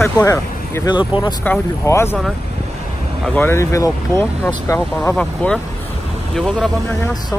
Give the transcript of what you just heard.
Sai correndo. Envelopou nosso carro de rosa, né? Agora ele envelopou nosso carro com a nova cor. E eu vou gravar minha reação.